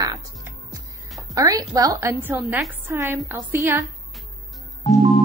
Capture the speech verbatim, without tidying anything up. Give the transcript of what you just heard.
All right, well, until next time, I'll see ya.